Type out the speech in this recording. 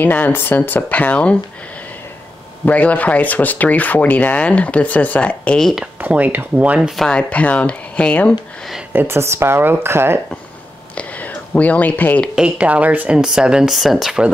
$0.29 a pound. Regular price was $3.49. This is a 8.15 pound ham. It's a spiral cut. We only paid $8.07 for